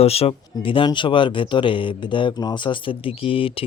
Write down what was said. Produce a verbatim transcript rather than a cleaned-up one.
দর্শক, বিধানসভার ভেতরে বিধায়ক নওশাদ সিদ্দিকী ঠিক।